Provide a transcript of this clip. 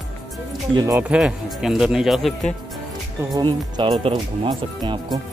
ये लॉक है, इसके अंदर नहीं जा सकते, तो हम चारों तरफ घुमा सकते हैं आपको।